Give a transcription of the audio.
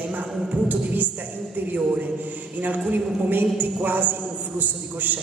Ma un punto di vista interiore, in alcuni momenti quasi un flusso di coscienza.